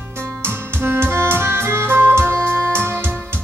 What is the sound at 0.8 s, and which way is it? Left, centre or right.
Music, right.